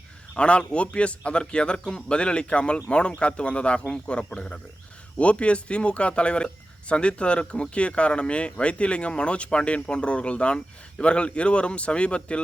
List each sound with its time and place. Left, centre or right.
0.3 s a man's voice: left